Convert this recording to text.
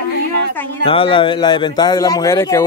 No, la desventaja de las mujeres es que